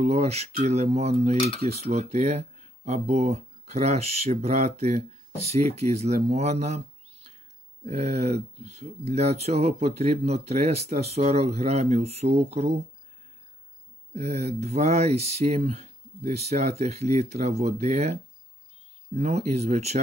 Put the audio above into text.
Ложки лимонної кислоти, або краще брати сік із лимона. Для цього потрібно 340 грамів цукру, 2,7 літра води, ну і, звичайно,